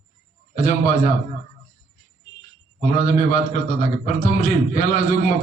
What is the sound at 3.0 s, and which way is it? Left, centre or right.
A man's voice, left.